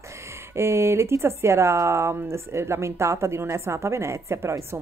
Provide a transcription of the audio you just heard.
E Letizia si era lamentata di non essere andata a Venezia, però insomma.